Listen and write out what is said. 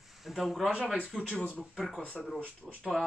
Da ugrožava isključivo zbog prkosa društvu, što je